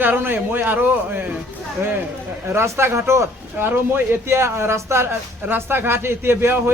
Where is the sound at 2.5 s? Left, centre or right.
Right.